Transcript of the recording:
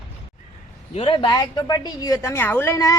જોરે bike તો પટી ગયું, તમે આવું લઈને આયા?